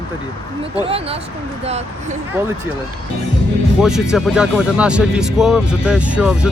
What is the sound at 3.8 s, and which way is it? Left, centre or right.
Speech, centre.